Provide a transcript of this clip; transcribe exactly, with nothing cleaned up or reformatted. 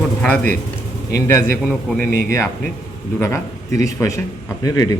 ভাড়া দিয়ে ইন্ডিয়া যে কোনো কোণে নিয়ে গিয়ে আপনি দু টাকা তিরিশ পয়সা আপনি রেডি।